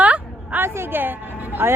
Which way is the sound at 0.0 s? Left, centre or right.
Right.